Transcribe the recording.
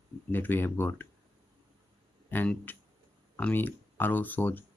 That we have got. And আমি আরও সহজ।